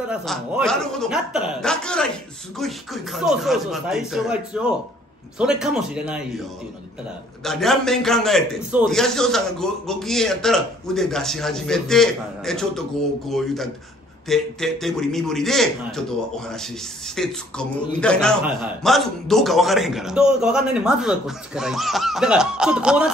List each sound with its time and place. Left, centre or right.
0.1 s a man's voice: centre
7.4 s a man's voice: centre
14.2 s a man's voice: centre